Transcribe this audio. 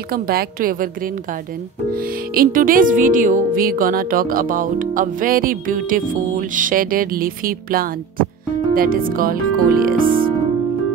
Welcome back to Evergreen Garden. In today's video, we gonna talk about a very beautiful shaded leafy plant that is called Coleus.